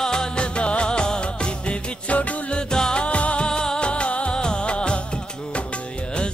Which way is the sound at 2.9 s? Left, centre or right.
Left.